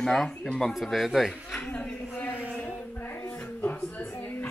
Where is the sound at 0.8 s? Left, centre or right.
Centre.